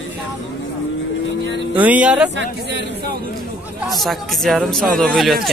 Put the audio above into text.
10,5? 8,5 savdo bo'layotgan.